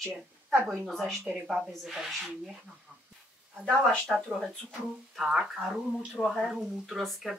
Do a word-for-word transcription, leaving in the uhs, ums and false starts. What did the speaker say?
Albo ino za cztery baby zobaczmy, nie? Aha. A dałaś ta trochę cukru, Tak. a rumu trochę. Rumu troszkę.